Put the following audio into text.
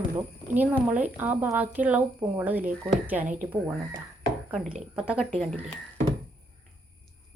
ഉള്ളൂ. ഇനി നമ്മൾ ആ ബാക്കിയുള്ള ഉപ്പും കൂടെ ഇതിലേക്ക് ഒഴിക്കാനായിട്ട് പോവാണ് കേട്ടോ. കണ്ടില്ലേ, ഇപ്പോഴത്തെ കട്ടി കണ്ടില്ലേ?